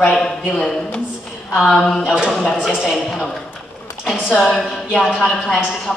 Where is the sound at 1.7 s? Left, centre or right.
Centre.